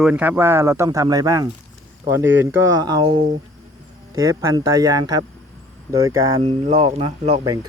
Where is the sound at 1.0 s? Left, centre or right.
Right.